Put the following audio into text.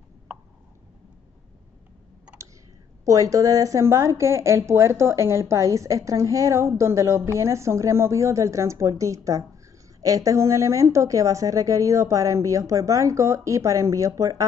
Puerto de desembarque, el puerto en el país extranjero donde los bienes son removidos del transportista. Este es un elemento que va a ser requerido para envíos por barco y para envíos por